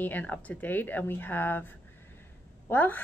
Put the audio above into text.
And up to date, and we have, well,